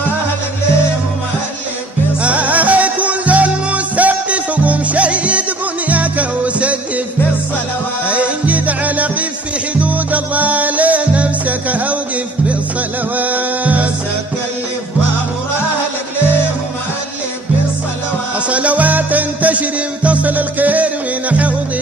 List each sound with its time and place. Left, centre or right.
2.2 s music: right
8.1 s music: right
13.1 s music: right
18.5 s music: right